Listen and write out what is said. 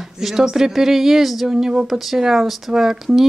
И что при переезде у него потерялась твоя книга.